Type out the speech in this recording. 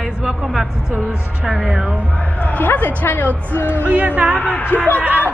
Guys, welcome back to Tolu's channel. She has a channel too. Oh yes, I have a channel.